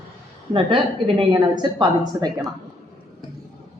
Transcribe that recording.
എന്നിട്ട് ഇതിനെ ഇങ്ങനെ വെച്ച് പതിച്ച് തയ്ക്കണം.